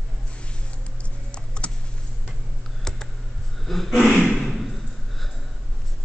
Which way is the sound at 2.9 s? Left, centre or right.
Centre.